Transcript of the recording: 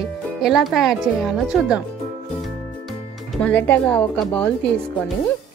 ఎలా తయారు చేయాలో చూద్దాం. మొదటగా ఒక బౌల్ తీసుకొని